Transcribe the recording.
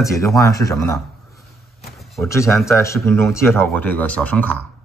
解决方案是什么呢？我之前在视频中介绍过这个小声卡。